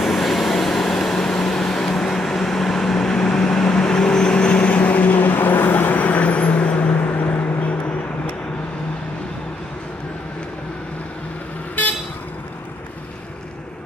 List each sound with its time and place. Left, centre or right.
0.0 s vehicle: centre; by 4.7 s left
4.7 s vehicle: left
7.0 s vehicle: left